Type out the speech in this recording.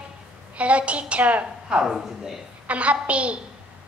Hello, teacher. How are you today? I'm happy.